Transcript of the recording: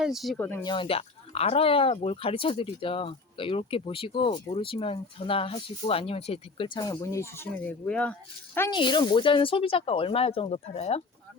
주시거든요. 근데 알아야 뭘 가르쳐 드리죠. 그러니까 이렇게 보시고 모르시면 전화하시고 아니면 제 댓글창에 문의 주시면 되고요. 사장님, 이런 모자는 소비자가 얼마 정도 팔아요?